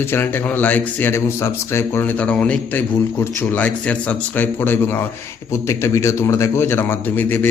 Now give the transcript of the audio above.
চ্যানেলটা এখনো like, share এবং সাবস্ক্রাইব করোনি, তারা অনেকটাই ভুল করছো। Like, share, subscribe করো এবং প্রত্যেকটা ভিডিও তোমরা দেখো যারা মাধ্যমিক দেবে।